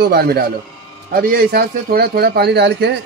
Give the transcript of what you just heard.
दो बार में डालो। अब ये हिसाब से थोड़ा थोड़ा पानी डाल के।